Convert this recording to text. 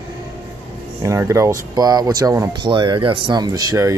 In our good old spot. What y'all want to play? I got something to show you.